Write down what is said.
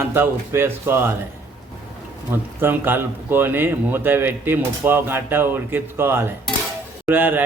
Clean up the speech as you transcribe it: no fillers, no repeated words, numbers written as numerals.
అంతా ఉప్పు వేసుకోవాలి. మొత్తం కలుపుకొని మూత పెట్టి ముప్పావు గంట ఉడికించుకోవాలి. కూర.